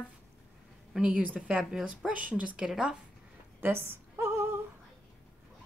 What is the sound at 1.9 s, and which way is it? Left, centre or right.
A woman's voice, centre.